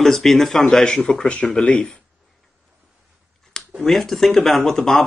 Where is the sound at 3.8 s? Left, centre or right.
Centre.